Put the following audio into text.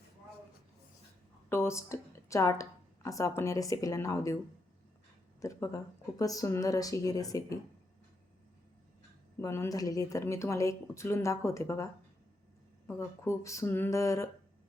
Toast chaat असं आपण या रेसिपीला नाव देऊ. तर बघा, खूपच सुंदर अशी ही रेसिपी बनवून झालेली आहे. तर मी तुम्हाला एक उचलून दाखवते. बघा बघा, खूप सुंदर.